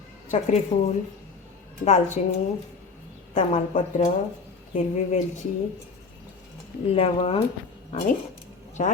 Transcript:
चक्रीफूल, दालचिनी, तमालपत्र, हिरवी वेलची, लवंग आणि 4.